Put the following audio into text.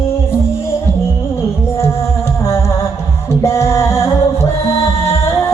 สิ้น ลา ดาวฟ้า